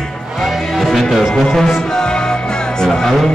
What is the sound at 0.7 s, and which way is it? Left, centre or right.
Music, centre.